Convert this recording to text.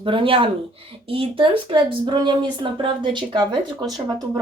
Broniami. I ten sklep z broniami jest naprawdę ciekawy, tylko trzeba tu